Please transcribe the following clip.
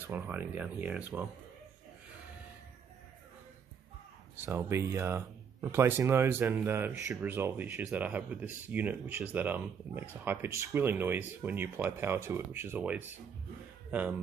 This one hiding down here as well. So I'll be replacing those, and should resolve the issues that I have with this unit, which is that it makes a high-pitched squealing noise when you apply power to it, which is always